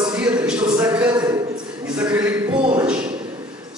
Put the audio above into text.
Света, и чтоб закаты не закрыли полночь.